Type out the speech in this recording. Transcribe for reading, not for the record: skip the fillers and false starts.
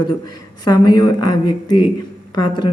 సమయం ఆ వ్యక్తి పాత్రను.